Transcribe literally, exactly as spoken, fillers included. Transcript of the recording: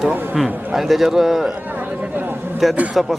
हं. आणि त्याच्यावर त्या दिवसापासून.